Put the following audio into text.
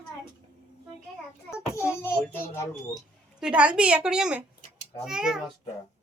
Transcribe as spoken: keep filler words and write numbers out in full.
তুই ঢালবি অ্যাকোয়ারিয়ামে? মাছটা।